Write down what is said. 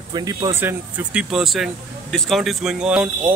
20%, 50% discount is going on.